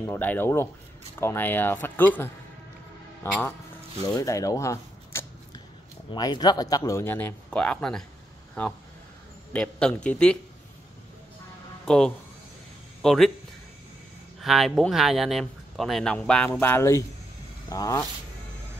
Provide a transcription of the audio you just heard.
Rồi đầy đủ luôn. Con này phát cước nè. Đó, lưỡi đầy đủ ha. Máy rất là chất lượng nha anh em. Coi ốc nó nè, không, đẹp từng chi tiết. Cô Corit 242 nha anh em. Con này nòng 33 ly. Đó.